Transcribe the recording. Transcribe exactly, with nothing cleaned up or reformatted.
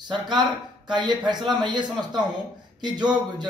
सरकार का ये फैसला मैं ये समझता हूँ कि जो।